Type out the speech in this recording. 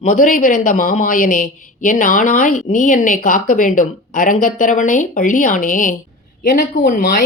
மதுரை பிறந்த மாமாயனே, என் ஆணாய் நீ என்னை காக்க வேண்டும். அரங்கத்தரவனே பள்ளியானே, எனக்கு உன் மாய.